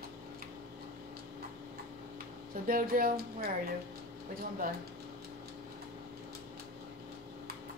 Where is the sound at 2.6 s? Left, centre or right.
Right.